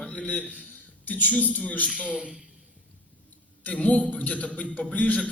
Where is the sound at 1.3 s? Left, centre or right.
Left.